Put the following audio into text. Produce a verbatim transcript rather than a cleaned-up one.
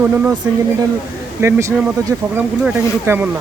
অন্যান্য single needle plane মেশিনের মতো যে প্রোগ্রামগুলো, এটা কিন্তু তেমন না।